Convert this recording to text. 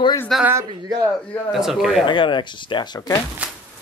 Corey's not happy. You gotta. That's okay. I got an extra stash, okay?